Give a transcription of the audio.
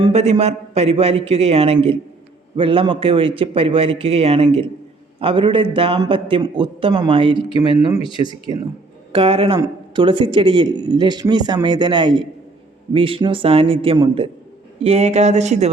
ദമ്പതിമാർ പരിപാലിക്കുകയാണെങ്കിൽ, വെള്ളമൊക്കെ ഒഴിച്ച് പരിപാലിക്കുകയാണെങ്കിൽ അവരുടെ ദാമ്പത്യം ഉത്തമമായിരിക്കുമെന്നും വിശ്വസിക്കുന്നു. കാരണം തുളസിച്ചെടിയിൽ ലക്ഷ്മി സമേതനായി വിഷ്ണു സാന്നിധ്യമുണ്ട്. ഏകാദശി.